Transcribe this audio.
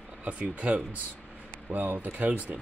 a few codes. Well, the codes didn't